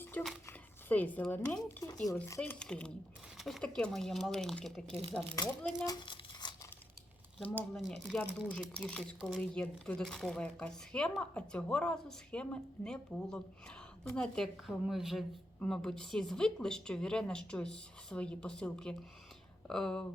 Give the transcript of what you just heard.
Цей зелененький і ось цей синій. Ось таке моє маленьке таке замовлення. Я дуже тішусь, коли є додаткова якась схема, а цього разу схеми не було. Ну, знаєте, як ми вже, мабуть, всі звикли, що Вірена щось в свої посилки.